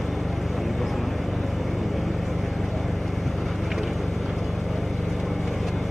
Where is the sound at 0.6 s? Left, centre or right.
Centre.